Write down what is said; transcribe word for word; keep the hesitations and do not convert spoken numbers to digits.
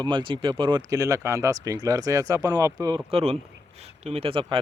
Mulching पेपरवर केलेला कांदा, स्प्रिंकलरचा याचा पण वापर करून तुम्ही त्याचा फायदा.